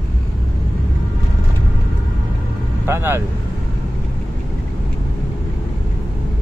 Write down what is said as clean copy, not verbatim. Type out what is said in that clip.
Panal.